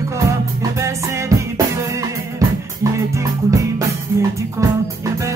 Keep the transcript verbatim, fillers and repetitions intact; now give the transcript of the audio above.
Yɛbɛsɛ di bie, yɛdi nkunim, yɛdi kɔ, yɛbɛ.